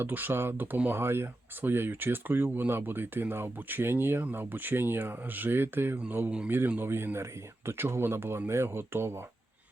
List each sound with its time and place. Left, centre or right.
0.0 s speech: right